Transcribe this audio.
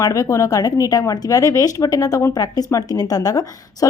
ಮಾಡಬೇಕು ಅನ್ನೋ ಕಾರಣಕ್ಕೆ ನೀಟಾಗಿ ಮಾಡ್ತೀವಿ. ಅದೇ ವೇಸ್ಟ್ ಬಟ್ಟೆನ ತೊಗೊಂಡು ಪ್ರಾಕ್ಟೀಸ್ ಮಾಡ್ತೀನಿ ಅಂತ ಅಂದಾಗ ಸ್ವಲ್ಪ.